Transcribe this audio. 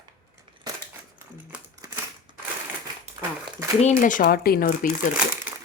க்ரீனில் ஷார்ட்டு இன்னொரு பீஸ் இருக்குது.